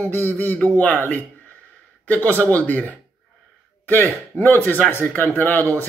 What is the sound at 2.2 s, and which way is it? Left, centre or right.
Speech, left.